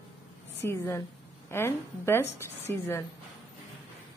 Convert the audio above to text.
Season and best season.